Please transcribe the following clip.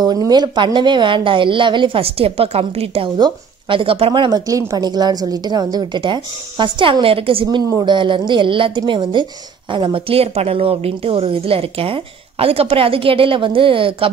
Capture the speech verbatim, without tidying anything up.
இனிமேல் பண்ணவே வேண்டாம், எல்லா வேலையும் ஃபஸ்ட்டு எப்போ கம்ப்ளீட் ஆகுதோ அதுக்கப்புறமா நம்ம க்ளீன் பண்ணிக்கலாம்னு சொல்லிட்டு நான் வந்து விட்டுட்டேன். ஃபஸ்ட்டு அங்கே இருக்க சிமெண்ட் மூடையிலேருந்து எல்லாத்தையுமே வந்து நம்ம கிளியர் பண்ணணும் அப்படின்ட்டு ஒரு இதில் இருக்கேன். அதுக்கப்புறம் அதுக்கு இடையில வந்து கப்.